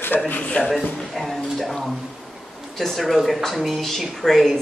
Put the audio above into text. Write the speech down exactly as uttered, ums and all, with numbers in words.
Seventy-seven, and um, just a real gift to me. She prays.